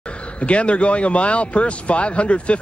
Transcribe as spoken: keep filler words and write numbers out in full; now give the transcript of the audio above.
Again, they're going a mile, purse five hundred fifty.